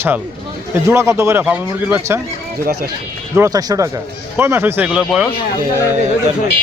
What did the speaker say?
এই জোড়া কত করে ফার্মি মুরগির বাচ্চা? জোড়া 400। জোড়া 400 টাকা। কয় মাস হয়েছে এগুলোর বয়স?